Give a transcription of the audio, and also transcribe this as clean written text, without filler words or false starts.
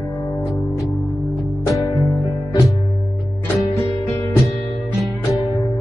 (no speech)